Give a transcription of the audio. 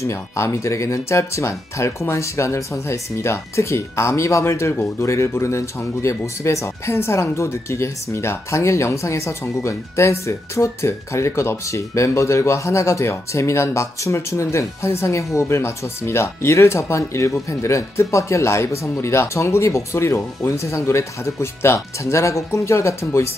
주며 아미들에게는 짧지만 달콤한 시간을 선사했습니다. 특히 아미밤을 들고 노래를 부르는 정국의 모습에서 팬사랑도 느끼게 했습니다. 당일 영상에서 정국은 댄스, 트로트 가릴 것 없이 멤버들과 하나가 되어 재미난 막춤을 추는 등 환상의 호흡을 맞추었습니다. 이를 접한 일부 팬들은 뜻밖의 라이브 선물이다. 정국이 목소리로 온 세상 노래 다 듣고 싶다. 잔잔하고 꿈결 같은 보이스.